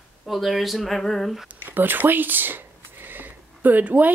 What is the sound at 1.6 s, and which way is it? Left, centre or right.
Speech, right.